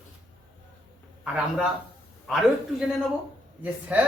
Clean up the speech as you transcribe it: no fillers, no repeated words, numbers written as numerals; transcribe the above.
আর আমরা আরও একটু জেনে নেব যে স্যার।